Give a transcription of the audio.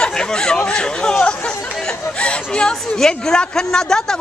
Թե որ դավիճ է, Եվ գրաքննադատը։